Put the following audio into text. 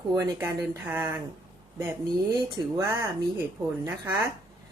ครัวในการเดินทาง แบบนี้ถือว่ามีเหตุผลนะคะ